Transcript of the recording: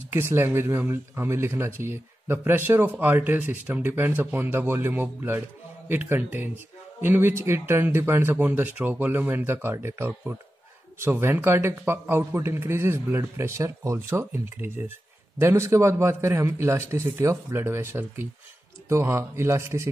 किस लैंग्वेज में हमें लिखना चाहिए। The pressure of arterial system depends upon the volume of blood it contains, in which it turn depends upon the stroke volume and the cardiac output. So when cardiac output increases, blood pressure also increases. Then उसके बाद बात करें हम elasticity of blood vessel की, तो हाँ, elasticity.